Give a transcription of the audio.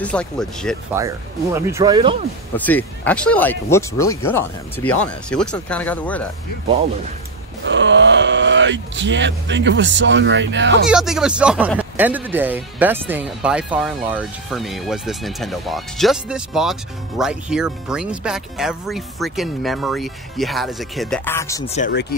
Is like legit fire. Let me try it on. Let's see. Actually, like, looks really good on him, to be honest. He looks like the kind of guy to wear that. Baller. I can't think of a song right now. How can you not think of a song? End of the day, best thing by far and large for me was this Nintendo box. Just this box right here brings back every freaking memory you had as a kid. The action set, Ricky.